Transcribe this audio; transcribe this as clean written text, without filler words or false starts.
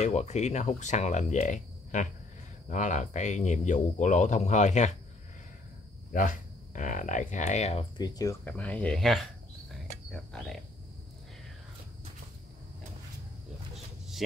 Hoặc khí nó hút xăng lên dễ ha. Đó là cái nhiệm vụ của lỗ thông hơi ha. Rồi, đại khái phía trước cái máy vậy ha. Đấy, rất là đẹp.